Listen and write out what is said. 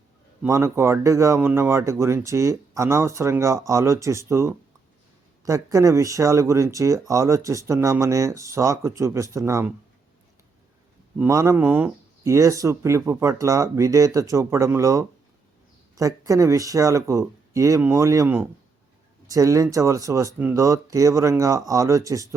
మనకు అడ్డుగా ఉన్న వాటి గురించి అనవసరంగా ఆలోచిస్తూ తక్కని విషయాల గురించి ఆలోచిస్తున్నామనే సాకు చూపిస్తున్నాం. మనము యేసు పిలుపు పట్ల విధేయత చూపడంలో తక్కని విషయాలకు ఏ మూల్యము చెల్లించవలసి వస్తుందో తీవ్రంగా ఆలోచిస్తూ.